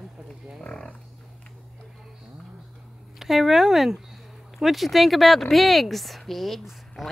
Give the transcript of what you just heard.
Hey, Rowan, what you think about the pigs? Pigs?